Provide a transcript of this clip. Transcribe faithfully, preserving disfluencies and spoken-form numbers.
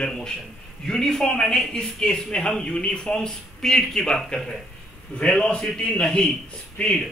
Motion. Uniform यानी इस case में हम यूनिफॉर्म स्पीड की बात कर रहे हैं, वेलोसिटी नहीं, स्पीड।